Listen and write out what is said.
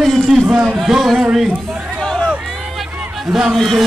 Negatief aan Go Harry. En daarmee.